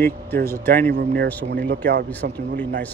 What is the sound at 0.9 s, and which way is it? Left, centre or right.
Speech, right.